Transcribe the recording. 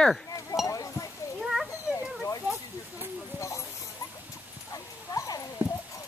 You have to do number 6 before you do.